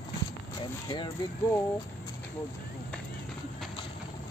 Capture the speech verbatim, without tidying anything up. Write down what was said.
And here we go.